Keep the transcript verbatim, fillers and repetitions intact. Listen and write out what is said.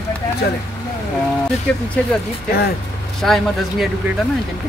चले। इसके पीछे जो अदीब थे, शाह अहमद अज़मी एडुकेटर ना, जिनके।